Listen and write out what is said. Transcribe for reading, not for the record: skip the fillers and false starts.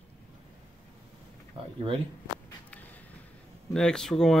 All right, you ready? Next, we're going